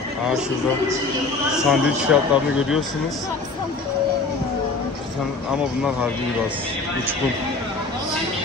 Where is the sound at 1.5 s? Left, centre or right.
Centre.